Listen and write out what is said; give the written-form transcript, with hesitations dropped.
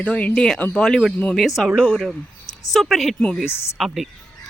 ஏதோ இந்திய பாலிவுட் மூவிஸ் அவ்வளோ ஒரு super hit movies அப்படி.